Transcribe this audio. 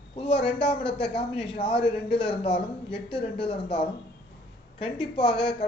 பொதுவாக ரெண்டாம் இடத்தை காம்பினேஷன் 6 2 இருந்தாலும் 8 2 இருந்தாலும் கண்டிப்பாக.